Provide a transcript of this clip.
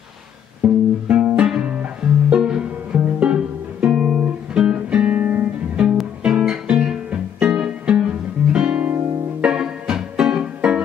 (no speech)